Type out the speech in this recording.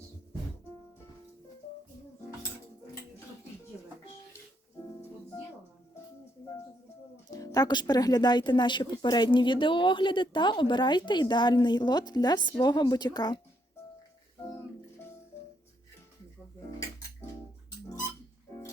Что ты делаешь? Вот сделала? Також переглядайте наші попередні відеоогляди та обирайте ідеальний лот для свого бутіка. Ну, как бы.